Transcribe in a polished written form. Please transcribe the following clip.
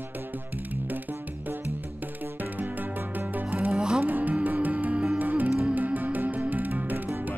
Ho hum.